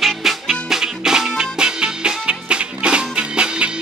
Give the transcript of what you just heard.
(no speech)